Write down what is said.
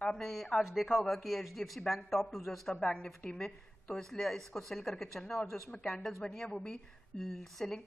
आपने आज देखा होगा कि HDFC bank top losers था बैंक निफ्टी में, तो इसलिए इसको सेल करके चलना है। और जो उसमें कैंडल्स बनी है वो भी सेलिंग।